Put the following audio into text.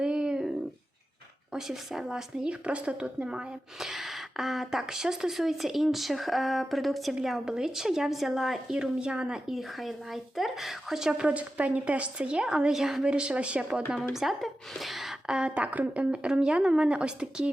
Ось і все, власне, їх просто тут немає. Так, що стосується інших продуктів для обличчя, я взяла і рум'яна, і хайлайтер. Хоча в Project Penny теж це є, але я вирішила ще по одному взяти. Так, рум'яна в мене ось такі.